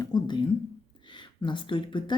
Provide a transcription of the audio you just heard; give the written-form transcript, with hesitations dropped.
1. У нас стоїть питання.